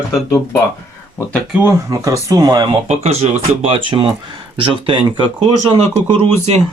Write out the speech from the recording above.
Доба. Отаку ми красу маємо. Покажи, ось бачимо жовтенька кожа на кукурузі.